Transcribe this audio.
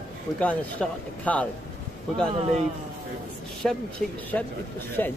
We're going to start the cull. We're going to leave 70%